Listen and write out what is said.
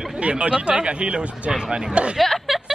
Og de dækker hele hospitalsregningen. Ja.